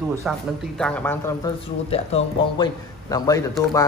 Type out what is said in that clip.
ទូរស័ព្ទនិងទីតាំងឲ្យបានត្រឹមត្រូវស្រួលតាក់ទងបងវិញដើម្បីទទួលបាន។